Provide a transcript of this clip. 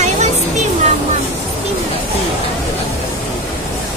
I want steam, mama. Steam.